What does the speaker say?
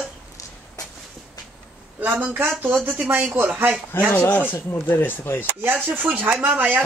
L-a mâncat tot, du-te mai încolo. Hai, ia și fugi. Lasă că murdărește pe aici. Ia și fugi, hai mama, ia.